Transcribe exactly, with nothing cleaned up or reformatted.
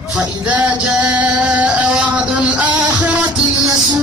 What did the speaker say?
فإذا جاء وعد الآخرة.